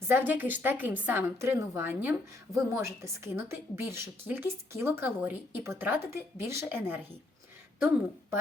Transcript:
Завдяки ж таким самим тренуванням ви можете скинути більшу кількість кілокалорій і потратити більше енергії. Тому